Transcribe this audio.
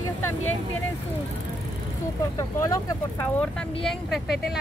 Ellos también tienen sus protocolos, que por favor también respeten la